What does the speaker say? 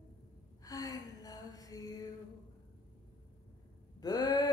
I love you. Bird.